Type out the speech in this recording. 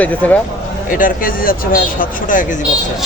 যাইতেছে ভাই? এটার কেজি যাচ্ছে ভাই 700 টাকা কেজি পড়ছে।